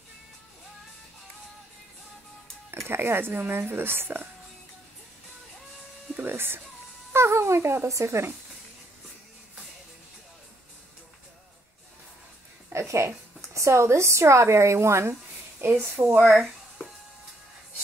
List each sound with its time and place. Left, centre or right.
2.9 s speech: right
6.1 s speech: right
7.1 s babbling: right
12.6 s a woman's voice: right
16.2 s a sound: centre